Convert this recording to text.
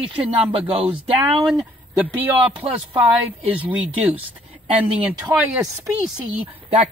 Number goes down, the Br plus 5 is reduced, and the entire species that